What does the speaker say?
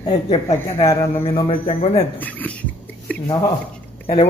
Es que para qué anda agarrando mi nombre Changoneto. No, ya le voy.